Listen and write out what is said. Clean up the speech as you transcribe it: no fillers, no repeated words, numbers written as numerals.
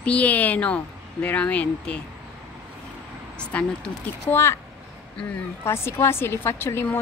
Pieno, veramente. Stanno tutti qua. Quasi quasi li faccio.